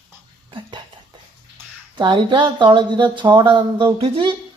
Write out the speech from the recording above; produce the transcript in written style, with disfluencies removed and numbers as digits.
ଚାରିଟା, ତଳେ ଦିଟା, ଛଅଟା ଦାନ୍ତ ଉଠିଛି।